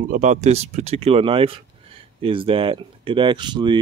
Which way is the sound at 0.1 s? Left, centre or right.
Right.